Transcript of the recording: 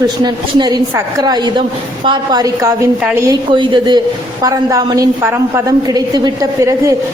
கிருஷ்ணரின் சக்கராயுதம் பார்பாரிகாவின் தலையை கொய்தது. பரந்தாமனின் பரம்பதம் கிடைத்துவிட்ட பிறகு